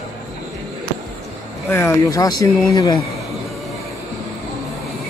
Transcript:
哎呀，有啥新东西没？